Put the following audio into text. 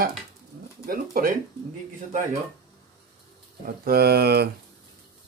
Ganun pa rin. Gigisa tayo. At